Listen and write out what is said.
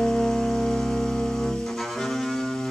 (no speech)